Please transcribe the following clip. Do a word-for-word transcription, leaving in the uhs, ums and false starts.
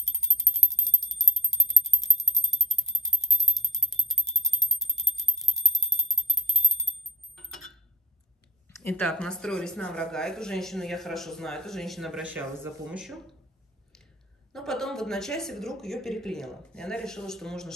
Итак, настроились на врага. Эту женщину я хорошо знаю. Эта женщина обращалась за помощью. Но потом в одночасье вдруг ее переклинило. И она решила, что можно